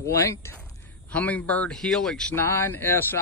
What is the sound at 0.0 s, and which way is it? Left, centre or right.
Speech, centre.